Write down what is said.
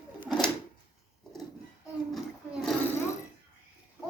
Elimizi koyalım.